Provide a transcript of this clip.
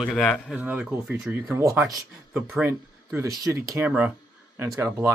Look at that. Here's another cool feature. You can watch the print through the shitty camera, and it's got a block.